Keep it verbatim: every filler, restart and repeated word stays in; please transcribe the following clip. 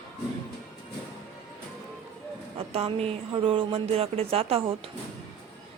आता आम्ही हळूहळू मंदिराकडे जात आहोत.